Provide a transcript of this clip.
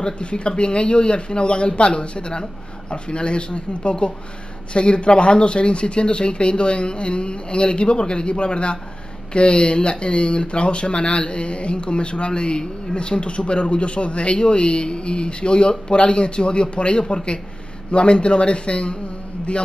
Rectifican bien ellos y al final dan el palo, etcétera, ¿no? Al final es eso, es un poco seguir trabajando, seguir insistiendo, seguir creyendo en el equipo, porque el equipo, la verdad, que en el trabajo semanal es inconmensurable y me siento súper orgulloso de ellos y si hoy por alguien estoy jodido por ellos, porque nuevamente no merecen, digamos,